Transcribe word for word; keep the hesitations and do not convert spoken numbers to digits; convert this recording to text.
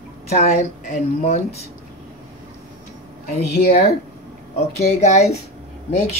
Time and month and here. Okay guys, make